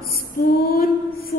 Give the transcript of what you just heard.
Spoon.